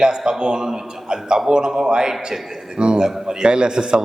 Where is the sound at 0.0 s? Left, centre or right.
Centre.